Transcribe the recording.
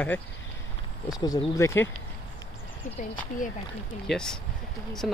है, उसको ज़रूर देखें। ये बेंच भी है बैठने के लिए। यस।